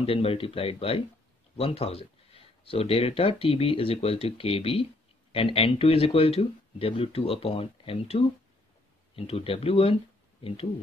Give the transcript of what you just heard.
Then multiplied by 1000. So delta TB is equal to KB and N2 is equal to W2 upon M2 into W1 into